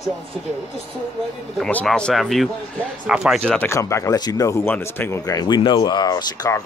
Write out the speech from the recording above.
I want some outside view. I'll probably just have to come back and let you know who won this Penguin game. We know Chicago.